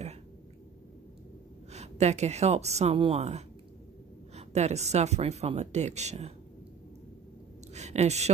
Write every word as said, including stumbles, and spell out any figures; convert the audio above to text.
That can help someone that is suffering from addiction and show.